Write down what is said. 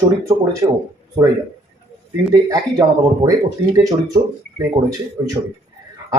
চরিত্র করেছে ও, সুরাইয়া। তিনটে একই জামা কাপড় পরে ও তিনটে চরিত্র প্লে করেছে ওই ছবিতে।